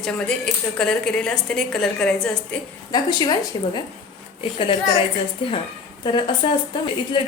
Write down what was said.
त्याच्यामध्ये एक कलर केलेलं असते आणि एक कलर करायचं असते. दाखव शिवांश, हे बघा, एक कलर करायचं असते. हां, तर असं असतं इथलं.